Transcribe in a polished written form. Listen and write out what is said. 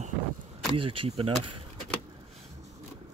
These are cheap enough.